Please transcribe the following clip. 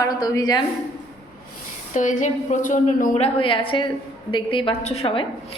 ভারত অভিযান। তো এই যে প্রচণ্ড নোংরা হয়ে আছে, দেখতেই পাচ্ছ সবাই।